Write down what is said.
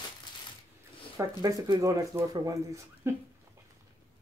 I could basically go next door for Wendy's.